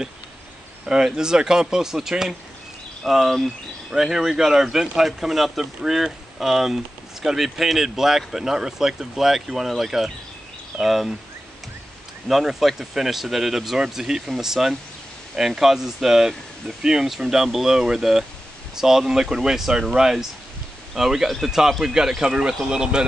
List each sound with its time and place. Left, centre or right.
0.8 s speech: centre
12.3 s speech: centre